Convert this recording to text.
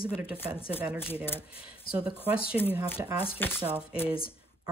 A bit of defensive energy there. So the question you have to ask yourself is,